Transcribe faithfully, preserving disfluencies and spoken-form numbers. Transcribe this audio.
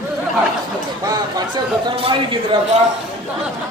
பச்சை குத்தர மாதிரி இருக்குதுடாப்பா.